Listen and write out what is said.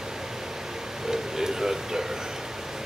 There it is right there.